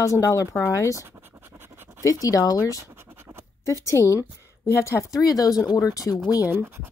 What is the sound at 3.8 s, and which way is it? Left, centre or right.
Speech, left.